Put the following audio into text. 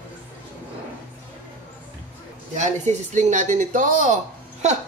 Yan, isisisling natin ito. Ha!